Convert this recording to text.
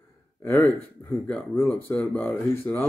Eric got real upset about it. He said, I